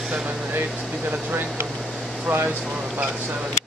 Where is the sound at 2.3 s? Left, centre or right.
Right.